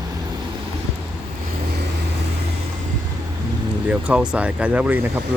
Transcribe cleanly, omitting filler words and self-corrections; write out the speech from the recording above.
เดี๋ยวเข้าสายกาญจนบุรีนะครับ